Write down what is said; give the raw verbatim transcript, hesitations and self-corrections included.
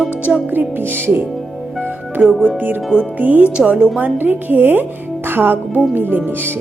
চক্রে পিষে, প্রগতির গতি চলমান রেখে থাকবো মিলেমিশে।